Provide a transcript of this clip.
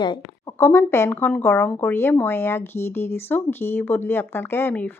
অকণমান পেনখন গৰম কৰিয়ে মই এয়া ঘি দি দিছোঁ। ঘি বদলি আপোনালোকে।